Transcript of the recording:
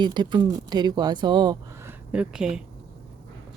대품 데리고 와서 이렇게.